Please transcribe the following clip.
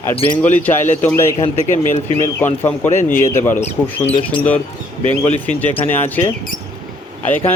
আর Bengali চাইলে তোমরা এখান থেকে male female confirm করে নিয়ে যেতে পারো। খুব সুন্দর সুন্দর বেঙ্গলি ফিঞ্চ এখানে আছে। আর এখানে।